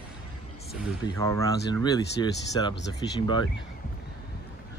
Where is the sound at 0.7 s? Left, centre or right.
Centre.